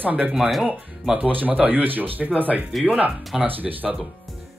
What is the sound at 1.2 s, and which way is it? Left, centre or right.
Speech, right.